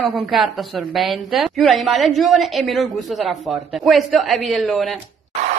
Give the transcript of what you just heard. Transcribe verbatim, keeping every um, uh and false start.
Con carta assorbente. Più l'animale è giovane e meno il gusto sarà forte. Questo è vitellone.